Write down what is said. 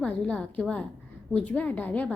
बाजूला किंवा उजव्या डाव्या.